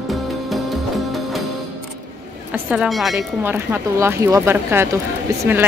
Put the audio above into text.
Assalamualaikum warahmatullahi wabarakatuh.